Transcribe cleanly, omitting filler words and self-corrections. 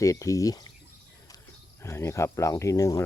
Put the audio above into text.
ศรษฐี นี่ครับ หลังที่หนึ่ง